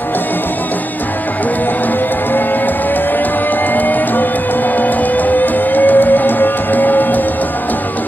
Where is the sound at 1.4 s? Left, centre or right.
Left.